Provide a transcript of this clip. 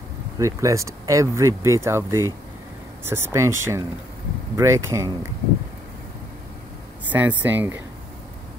Replaced every bit of the suspension, braking, sensing.